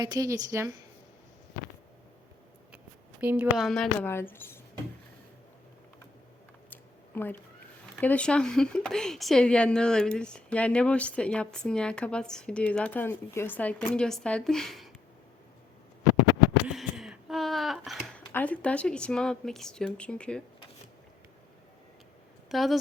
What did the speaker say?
AYT'ye geçeceğim. Benim gibi olanlar da vardır. Umarım. Ya da şu an şey diyenler olabilir. Ya ne boş yaptın ya, kapat videoyu, zaten gösterdiklerini gösterdin. Aa, artık daha çok içimi anlatmak istiyorum çünkü daha da